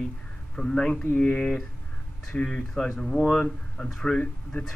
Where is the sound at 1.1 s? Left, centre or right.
Left.